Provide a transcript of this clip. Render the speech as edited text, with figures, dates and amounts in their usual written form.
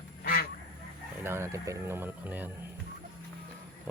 Kailangan natin painumin ng ano yan.